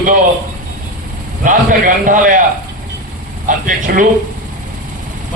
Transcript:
రాష్ట్ర గ్రంథాలయ అధ్యక్షులు.